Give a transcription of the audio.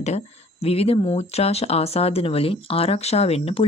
විවිධ මූත්‍රාශ ආසාදන වලින් ආරක්ෂා වෙන්න පුළුවන්.